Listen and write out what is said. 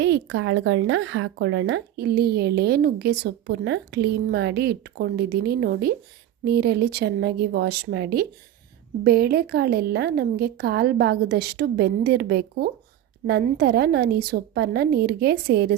ಈ ಕಾಳುಗಳನ್ನ ಹಾಕೊಳ್ಳೋಣ. ಇಲ್ಲಿ ಎಳೆ ನುಗ್ಗೆ ಸೊಪ್ಪನ್ನು ಕ್ಲೀನ್ ಮಾಡಿ ಇಟ್ಕೊಂಡಿದ್ದೀನಿ ನೋಡಿ, ನೀರಲ್ಲಿ ಚೆನ್ನಾಗಿ ವಾಶ್ ಮಾಡಿ. ಬೇಳೆಕಾಳೆಲ್ಲ ನಮಗೆ ಕಾಲು ಭಾಗದಷ್ಟು ಬೆಂದಿರಬೇಕು. ನಂತರ ನಾನು ಈ ಸೊಪ್ಪನ್ನು ನೀರಿಗೆ ಸೇರಿಸ್.